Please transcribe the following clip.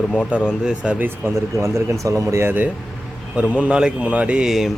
ஒரு மோட்டார் வந்து சர்வீஸ்க்கு வந்திருக்குன்னு சொல்ல முடியாது. ஒரு 3 நாளைக்கு முன்னாடி.